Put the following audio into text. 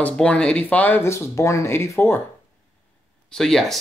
Was born in 85. This was born in 84. So yes,